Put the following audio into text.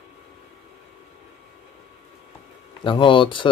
然后测。